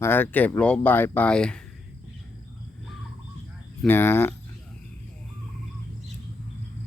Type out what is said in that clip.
เก็บลบใบไป เนี่ยนะ